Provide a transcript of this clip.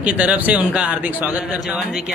की तरफ से उनका हार्दिक स्वागत करता हूँ। जी।